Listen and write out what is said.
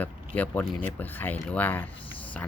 เจือปนอยู่ในเปลือกไข่หรือว่าสาร